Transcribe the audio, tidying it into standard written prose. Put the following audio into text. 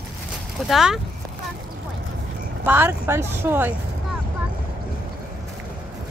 Куда? Парк большой. Да, парк.